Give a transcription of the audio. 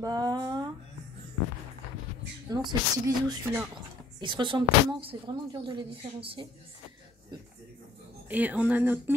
Bas. Non, c'est Petit Bisou celui-là. Ils se ressemblent tellement, c'est vraiment dur de les différencier. Et on a notre